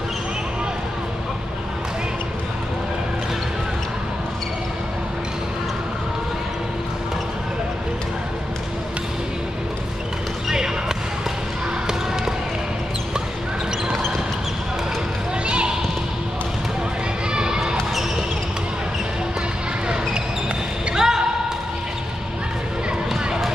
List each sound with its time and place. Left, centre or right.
10.5 s basketball bounce: centre
15.4 s basketball bounce: right
17.3 s basketball bounce: centre
20.9 s basketball bounce: centre